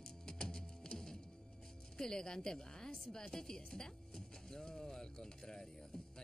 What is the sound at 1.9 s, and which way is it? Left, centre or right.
A woman's voice, left.